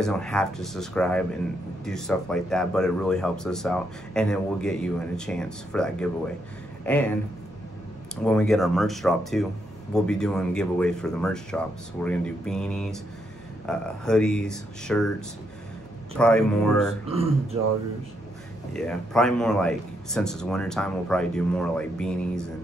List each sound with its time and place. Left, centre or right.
0.0 s speech: centre
8.2 s speech: centre
17.1 s speech: centre
18.7 s speech: centre